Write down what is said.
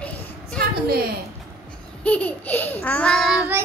सागोन ने।